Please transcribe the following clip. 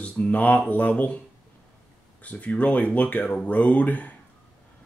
Not level, because if you really look at a road,